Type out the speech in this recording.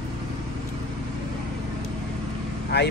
Aí